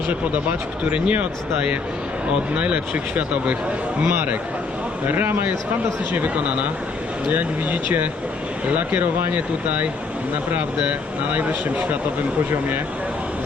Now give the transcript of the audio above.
Podobać, który nie odstaje od najlepszych światowych marek. Rama jest fantastycznie wykonana. Jak widzicie, lakierowanie tutaj naprawdę na najwyższym światowym poziomie.